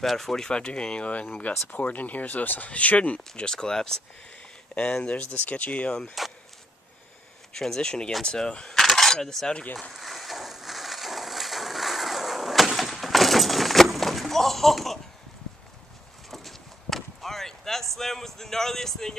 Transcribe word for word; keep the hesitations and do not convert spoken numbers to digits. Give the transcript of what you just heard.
About a forty-five degree angle, and we got support in here, so it shouldn't just collapse. And there's the sketchy um transition again, so let's try this out again. Oh! Alright, that slam was the gnarliest thing.